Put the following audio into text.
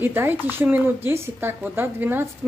И дайте еще минут 10, так вот, да, 12.